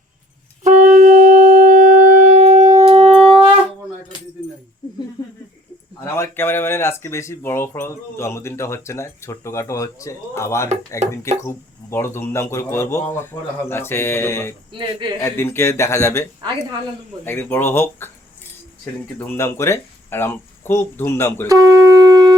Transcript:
আর আমার ক্যামেরাম্যানের আজকে বেশি বড় বড় জন্মদিনটা হচ্ছে না, ছোট্টখাটো হচ্ছে। আবার একদিনকে খুব বড় ধুমধাম করে করবো। আছে একদিনকে দেখা যাবে, একদিন বড় হোক সেদিনকে ধুমধাম করে, আর খুব ধুমধাম করে।